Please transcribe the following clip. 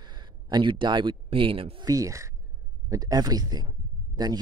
And you die with pain and fear, with everything. Then